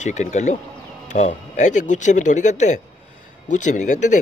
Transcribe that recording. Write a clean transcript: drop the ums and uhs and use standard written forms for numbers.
Chicken कर लो। हाँ ऐसे गुस्से में थोड़ी करते हैं, गुस्से में नहीं करते थे।